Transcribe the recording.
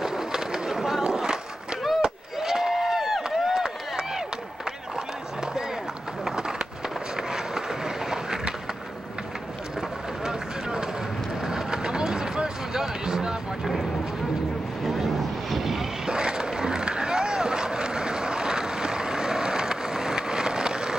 I'm always the first one done. I just stop watching.